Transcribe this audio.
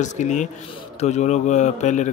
के लिए। तो जो लोग पहले।